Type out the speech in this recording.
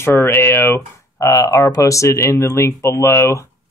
For AO are posted in the link below.